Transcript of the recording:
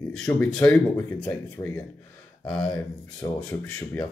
It should be two, but we can take three in. So it should be.